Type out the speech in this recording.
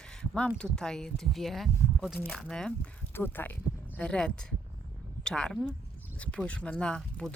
Mam tutaj dwie odmiany. Tutaj Red Charm. Spójrzmy na budowę.